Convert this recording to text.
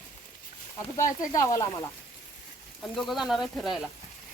आता जायचंय गावाला आम्हाला. आम्ही दोघं जाणार आहे फिरायला.